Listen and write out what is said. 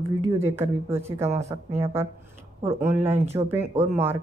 Video देखकर भी पैसे कमा सकते हैं यहाँ पर। और ऑनलाइन शॉपिंग और मार्केट।